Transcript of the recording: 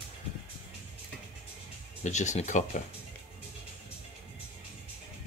But just in copper.